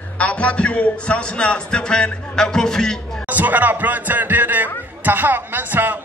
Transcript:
Apapio Sansona Stephen Kofi so ɛna aberanteɛ no deɛ de Taha Mensa.